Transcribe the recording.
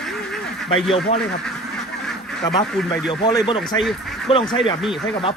ใบเดียวพอเลยครับ กระบะปูนใบเดียวพอเลยบ่ต้องใส่แบบนี้ใส่กระบะ